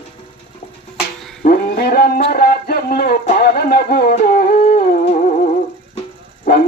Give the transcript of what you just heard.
ఇందిరమ్మ రాజ్యంలో పాలన గూడు.